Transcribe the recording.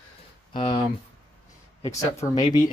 Except for maybe